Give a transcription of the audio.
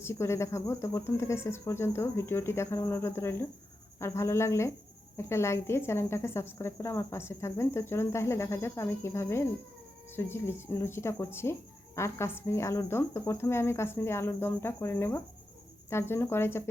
লুচি করে দেখাবো। তো প্রথম থেকে শেষ পর্যন্ত ভিডিওটি দেখার অনুরোধ রইল। আর ভালো লাগলে একটা লাইক দিয়ে চ্যানেলটাকে সাবস্ক্রাইব করে আমার পাশে থাকবেন। তো চলুন তাহলে দেখা যাক আমি কীভাবে সুজি লুচিটা করছি আর কাশ্মীরি আলুর দম। তো প্রথমে আমি কাশ্মীরি আলুর দমটা করে নেব। তার জন্য কড়াই চাপিয়ে।